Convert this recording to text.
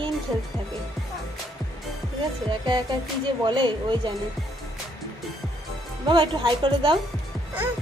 খেলতে থাকে, ঠিক আছে? একা একা কি যে বলে ওই জানে। বাবা একটু হাই করে দাও।